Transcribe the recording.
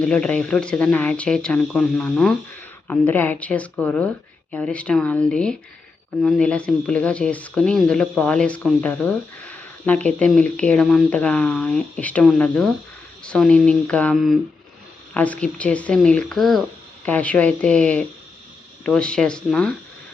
ఇందులో dry fruits ఏదైనా add చేయొచ్చు అనుకుంటున్నాను. అందరూ యాడ్ చేసుకోరు, ఎవరిష్టం వాళ్ళది. కొంతమంది ఇలా సింపుల్గా చేసుకుని ఇందులో పాలు వేసుకుంటారు. నాకైతే మిల్క్ వేయడం అంతగా ఇష్టం ఉండదు. సో నేను ఇంకా అది స్కిప్ చేస్తే మిల్క్ క్యాషు అయితే టోస్ట్ చేస్తున్నా.